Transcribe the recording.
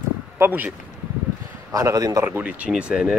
Pas bouger. حنا غادي ندرقوا ليه التينيسه هنا.